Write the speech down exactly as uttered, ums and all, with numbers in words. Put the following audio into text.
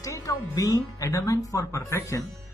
State of being adamant for perfection.